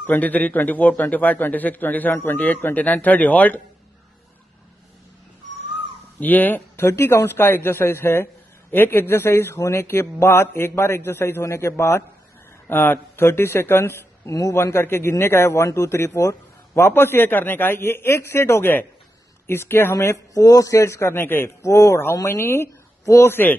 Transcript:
23, 24, 25, 26, 27, 28, 29, 30। Halt. ये 30 counts का exercise है। एक एक्सरसाइज होने के बाद, एक बार एक्सरसाइज होने के बाद 30 सेकंड्स मुंह बंद करके गिनने का है, 1 2 3 4। वापस ये करने का है। ये एक सेट हो गया है, इसके हमें 4 सेट्स करने के। 4, how many? 4 set.